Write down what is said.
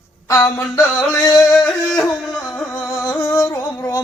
આ મંડળે રોમ રોમ.